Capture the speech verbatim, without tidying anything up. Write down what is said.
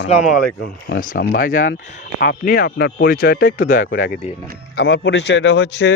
আসসালামু আলাইকুম। আসসালাম ভাইজান, আপনি আপনার পরিচয়টা একটু দয়া করে আগে দিয়ে নেন। আমার পরিচয়টা হচ্ছে।